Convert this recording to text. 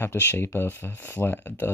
Have the shape of flat.